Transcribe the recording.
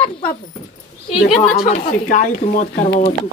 बाप। देखो ई कितना हमर शिकायत मत करवाओ तू।